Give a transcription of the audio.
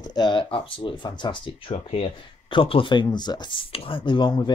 Absolutely fantastic truck here. Couple of things that are slightly wrong with it.